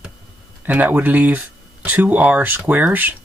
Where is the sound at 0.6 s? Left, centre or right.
Right.